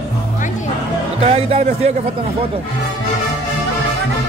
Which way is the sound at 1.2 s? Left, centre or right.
Right.